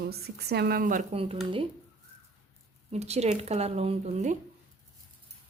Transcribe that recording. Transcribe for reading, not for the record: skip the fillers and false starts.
6 mm వరకు ఉంటుంది. మిర్చి రెడ్ కలర్లో ఉంటుంది.